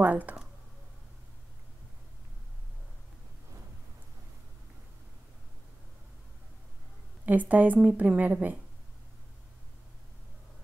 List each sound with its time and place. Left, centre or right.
0.0 s computer keyboard: centre
7.2 s a woman's voice: centre